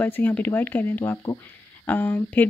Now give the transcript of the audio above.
से यहाँ पे डिवाइड कर दें तो आपको फिर।